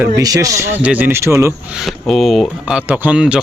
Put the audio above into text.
বিশেষ যে জিনিসটা হলো, ও তখন।